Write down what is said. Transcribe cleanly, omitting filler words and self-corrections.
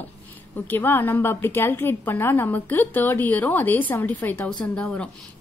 ஓகேவா? நம்ம அப்படி கால்குலேட் பண்ணா நமக்கு தேர்ட் இயரும் அதே 75,000 தான் வரும்.